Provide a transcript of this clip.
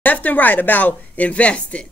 Left and right about investing.